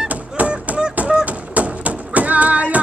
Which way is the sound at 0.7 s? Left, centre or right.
Right.